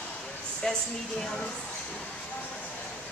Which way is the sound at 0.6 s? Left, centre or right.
Centre.